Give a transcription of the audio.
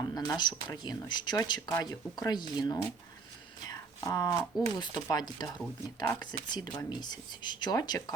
На нашу країну. Що чекає Україну у листопаді та грудні, так, за ці 2 місяці? Що чекає?